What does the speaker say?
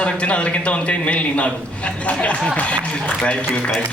ಆಗ್ತೀನಿ, ಅದಕ್ಕಿಂತ ಒಂದು ಕೈ ಮೇಲೆ ನೀನಾಗು. Thank you, thank.